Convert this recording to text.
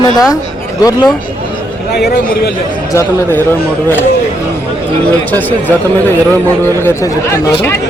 మీద గొర్రెలు? 23,000. జత మీద 23,000. ఇవి వచ్చేసి జత మీద 23,000కి అయితే చెప్తున్నారు.